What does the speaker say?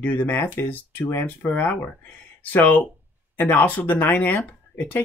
Do the math, is 2 amps per hour. So, and also the 9 amp, it takes